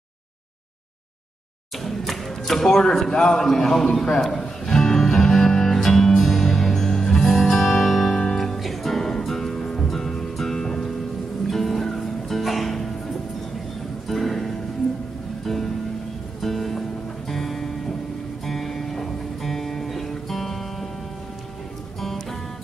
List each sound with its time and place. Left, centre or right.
1.8 s speech: centre
4.2 s music: centre
14.0 s music: centre